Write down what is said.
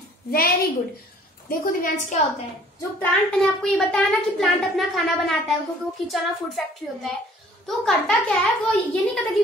Very good. देखो दिव्यांश क्या होता है, जो प्लांट, मैंने आपको ये बताया ना कि प्लांट अपना खाना बनाता है क्योंकि वो किचन और फूड फैक्ट्री होता है, तो वो करता क्या है, वो ये नहीं करता कि।